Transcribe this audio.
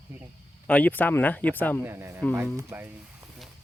อ๋อยิบซ้ำนะยิบซ้ำ เนี่ยใบ